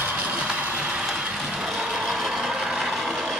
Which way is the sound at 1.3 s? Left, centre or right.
Centre.